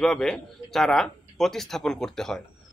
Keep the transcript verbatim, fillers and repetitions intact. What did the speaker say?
কিভাবে চারা প্রতিস্থাপন করতে হয়।